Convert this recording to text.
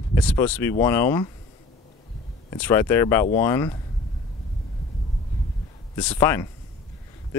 It's supposed to be 1 ohm. It's right there about 1. This is fine.